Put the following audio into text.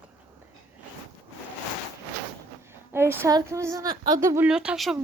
Şarkımızın adı Blue Akşam.